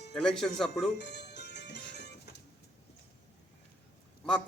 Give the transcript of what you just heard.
elections అప్పుడు మా